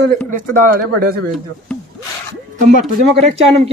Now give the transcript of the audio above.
रिश्तेदार आ रहे, बढ़िया से भेज दो। तुम भट्टो जमा करे चाय नमकीन।